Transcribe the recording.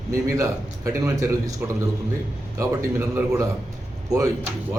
మీ మీద కఠినమైన చర్యలు తీసుకోవడం జరుగుతుంది. కాబట్టి మీరందరూ కూడా.